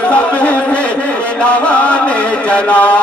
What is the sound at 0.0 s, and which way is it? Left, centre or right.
Music, left.